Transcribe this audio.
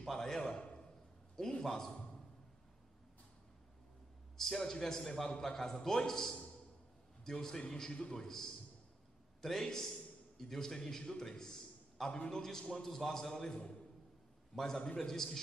Para ela um vaso. Se ela tivesse levado para casa dois, Deus teria enchido dois. Três, e Deus teria enchido três. A Bíblia não diz quantos vasos ela levou, mas a Bíblia diz que